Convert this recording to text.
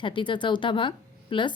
छातीचा चौथा भाग प्लस.